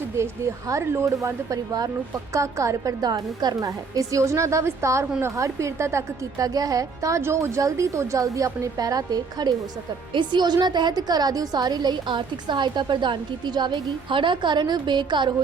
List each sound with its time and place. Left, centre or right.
0.2 s a woman's voice: right
3.0 s a woman's voice: right
3.7 s a woman's voice: right
10.1 s a woman's voice: right